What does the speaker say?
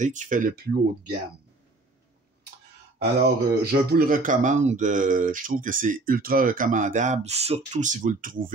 Qui fait le plus haut de gamme. Alors, je vous le recommande. Je trouve que c'est ultra recommandable, surtout si vous le trouvez.